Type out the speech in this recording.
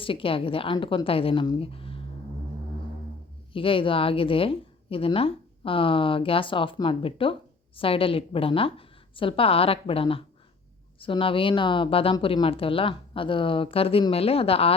Sticky ಆಗಿದೆ, ಅಂಟ್ಕೊತಾ ಇದೆ ನಮಗೆ. ಈಗ ಇದು ಆಗಿದೆ. ಇದನ್ನು ಗ್ಯಾಸ್ ಆಫ್ ಮಾಡಿಬಿಟ್ಟು ಸೈಡಲ್ಲಿ ಇಟ್ಬಿಡೋಣ, ಸ್ವಲ್ಪ ಆರಕ್ಕೆ ಬಿಡೋಣ. ಸೊ ನಾವೇನು ಬಾದಾಮ್ ಪುರಿ ಮಾಡ್ತೇವಲ್ಲ, ಅದು ಕರ್ದಿನ ಮೇಲೆ ಅದು.